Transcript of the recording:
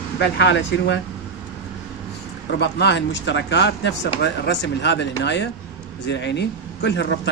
بالحالة شنو؟ ربطناهن مشتركات نفس الرسم هذا اللي هنايا. زين عيني، كلهن ربطن.